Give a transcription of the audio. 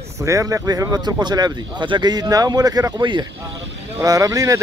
الصغير اللي قبيح ما تلقوش العبدي، واخا قيدناهم ولكن راه قبيح، راه هرب لينا.